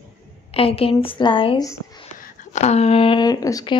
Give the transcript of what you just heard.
Egg and slice. और उसके।